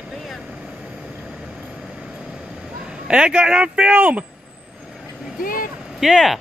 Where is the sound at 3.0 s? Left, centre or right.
Centre.